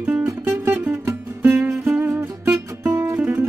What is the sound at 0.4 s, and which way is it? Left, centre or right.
Music, right.